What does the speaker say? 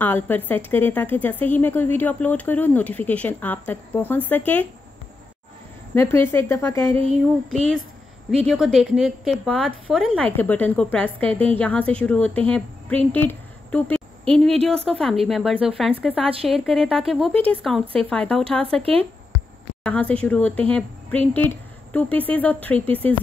आल पर सेट करें ताकि जैसे ही मैं कोई वीडियो अपलोड करूँ नोटिफिकेशन आप तक पहुँच सके। मैं फिर से एक दफ़ा कह रही हूँ, प्लीज़ वीडियो को देखने के बाद फ़ौरन लाइक के बटन को प्रेस कर दें। यहाँ से शुरू होते हैं printed to piece. In videos को फैमिली मेम्बर्स और फ्रेंड्स के साथ शेयर करें ताकि वो भी डिस्काउंट से फ़ायदा उठा सकें। यहाँ से शुरू होते हैं printed to pieces और थ्री पीसेस।